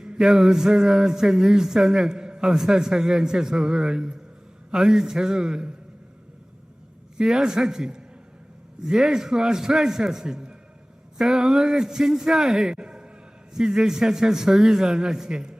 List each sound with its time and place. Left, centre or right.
0.0 s speech: centre
7.2 s speech: centre